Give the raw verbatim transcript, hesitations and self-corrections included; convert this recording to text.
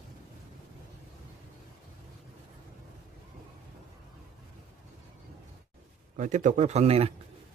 Rồi tiếp tục cái phần này nè.